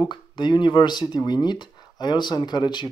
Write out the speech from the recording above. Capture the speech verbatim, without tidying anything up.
Book, The University We Need. I also encourage you.